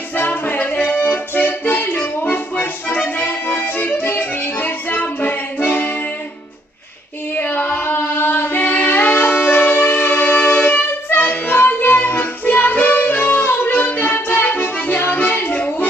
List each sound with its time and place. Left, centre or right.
0.2 s music: left
7.3 s singing: left
8.4 s shofar: left
11.5 s music: left